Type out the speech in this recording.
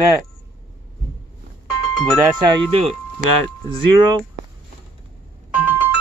That. But that's how you do it. Got 0.